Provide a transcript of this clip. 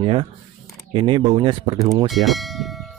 Ini baunya seperti humus ya.